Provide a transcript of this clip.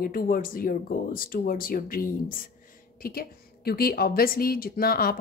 Towards your goals, towards your dreams, ठीक है? क्योंकि ऑब्वियसली जितना आप